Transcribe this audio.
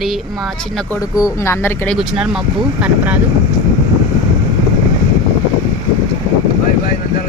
మా చిన్న కొడుకు ఇంకా అందరు ఇక్కడే కూర్చున్నారు. మబ్బు కనపరాదు.